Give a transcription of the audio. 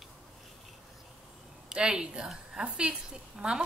There you go. I fixed it. Mama.